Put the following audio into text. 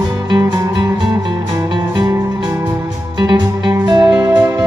(no speech)